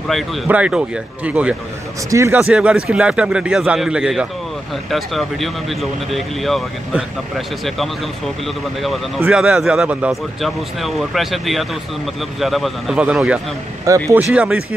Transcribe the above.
Bright हो जाता है। ब्राइट हो गया, ठीक हो गया। स्टील का सेफ गार्ड, इसकी life time guarantee है, जंग नहीं लगेगा। तो टेस्ट वीडियो में भी लोगों ने देख लिया होगा कितना इतना प्रेशर से कम से कम 100 किलो तो बंदे का वजन हो ज़्यादा है, ज़्यादा बंदा। और जब उसने ओवर प्रेशर दिया तो उसने मतलब ज़्यादा वजन हो गया। पोशी हम इसकी।